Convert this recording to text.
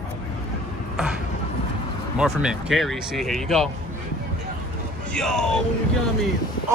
More for me. Okay, Reese, here you go. Yo, yummy.